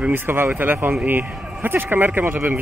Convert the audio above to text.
Mi schowały telefon i chociaż kamerkę może bym